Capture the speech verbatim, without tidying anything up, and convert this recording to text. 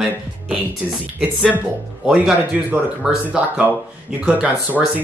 A to Z. It's simple. All you gotta do is go to commercive dot co, you click on sourcing.